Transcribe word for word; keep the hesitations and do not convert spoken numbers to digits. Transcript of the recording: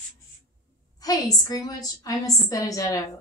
Hey, East Greenwich, I'm Missus Benedetto.